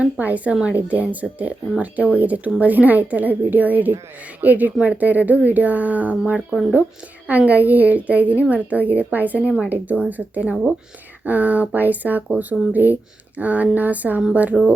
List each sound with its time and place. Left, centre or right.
0.0 s speech: right